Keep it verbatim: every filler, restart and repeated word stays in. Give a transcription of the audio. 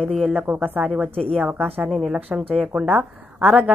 ఐదు ఏళ్లకు ఒకసారి వచ్చే ఈ అవకాశాన్ని నిర్లక్ష్యం చేయకుండా అరగంట.